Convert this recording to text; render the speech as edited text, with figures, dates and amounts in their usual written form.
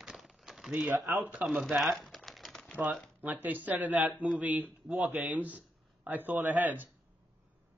the outcome of that. But like they said in that movie, War Games, I thought ahead.